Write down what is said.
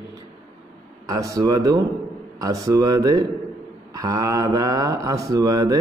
അസ്വദു അസ്വദ്, ഹാദാ അസ്വദ്.